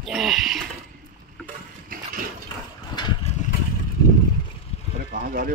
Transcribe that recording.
अरे कहाँ जा रहे हो?